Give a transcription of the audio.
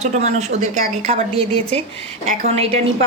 ছোট মানুষ, ওদেরকে আগে খাবার দিয়ে দিয়েছে। এখন এইটা নিপা।